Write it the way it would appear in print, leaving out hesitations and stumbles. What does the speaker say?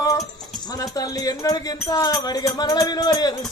మన తల్లి ఎన్నడికింత వడిగ మరల విలువ లేదు.